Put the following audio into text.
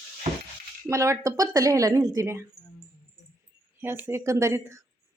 मला वाटतं पत्ता लिहायला नेलती मी. हे असं एकंदरीत.